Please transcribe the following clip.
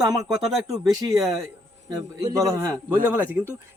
আমার কথাটা একটু বেশি বলা, হ্যাঁ বলে ফেলেছি, কিন্তু।